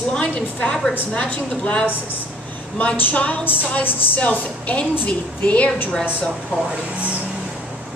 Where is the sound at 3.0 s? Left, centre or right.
Left.